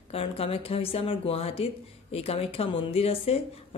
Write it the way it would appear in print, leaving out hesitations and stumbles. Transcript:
কাৰণ কামাখ্যা হৈছে আমাৰ গুৱাহাটীত। এই কামাখ্যা মন্দিৰ আছে।